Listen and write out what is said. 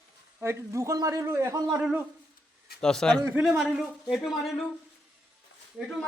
এইটো দুখন মাৰিলোঁ, এখন মাৰিলোঁ। আৰু ইফালে মাৰিলোঁ, এইটো মাৰিলোঁ, এইটো।